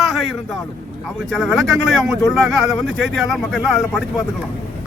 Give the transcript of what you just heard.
இருந்தாலும் அவங்க சில விளக்கங்களையும் அவங்க சொன்னாங்க. அதை வந்து செய்தியாளர் மக்கள் எல்லாம் அதில் படிச்சு பார்த்துக்கலாம்.